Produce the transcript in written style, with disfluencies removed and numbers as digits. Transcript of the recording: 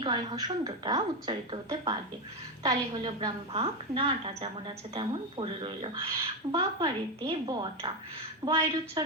গয় হসন্তটা উচ্চারিত হতে পারবে। তাহলে হলো ব্রহ্মাক, নাটা যেমন আছে তেমন পড়ে রইল। বাপারেতে বটা, বয়ের উচ্চারণ।